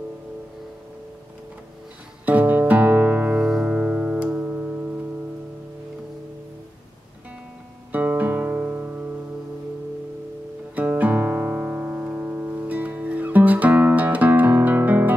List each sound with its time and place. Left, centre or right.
2.2 s music: right
7.9 s music: right
10.8 s music: centre